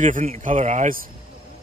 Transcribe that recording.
Different color eyes.